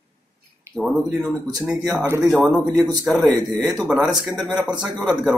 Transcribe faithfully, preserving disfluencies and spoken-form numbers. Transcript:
जवानों के लिए इन्होंने कुछ नहीं किया। अगर ये जवानों के लिए कुछ कर रहे थे तो बनारस के अंदर मेरा पर्चा क्यों रद्द करवा?